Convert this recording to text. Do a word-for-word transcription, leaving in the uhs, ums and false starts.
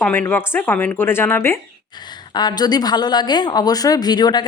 Comment বক্সে comment করে জানাবে। আর যদি ভালো লাগে অবশ্যই ভিডিওটাকে।